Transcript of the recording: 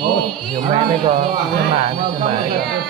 Ñu mẹ anai kơ, mẹ anai kơ.